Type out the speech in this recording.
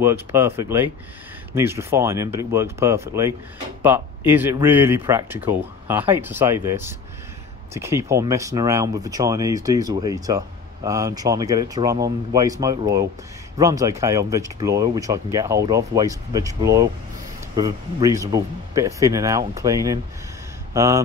Works perfectly. Needs refining, but it works perfectly. But is it really practical? I hate to say this, to keep on messing around with the Chinese diesel heater and trying to get it to run on waste motor oil. It runs okay on vegetable oil, which I can get hold of, waste vegetable oil, with a reasonable bit of thinning out and cleaning.